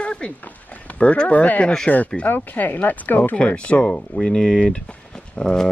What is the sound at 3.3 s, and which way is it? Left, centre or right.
Speech, left.